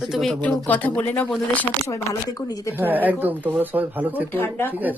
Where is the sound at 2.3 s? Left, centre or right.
Left.